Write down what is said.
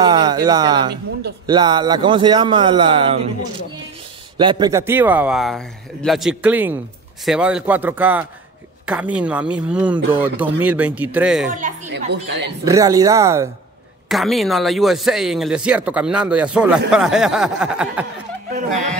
¿Cómo se llama? La expectativa, va. La Chiclín se va del 4K camino a Miss Mundo 2023. Realidad, camino a la USA en el desierto, caminando ya sola para allá.